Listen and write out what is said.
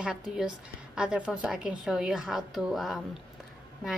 Have to use other phone so I can show you how to.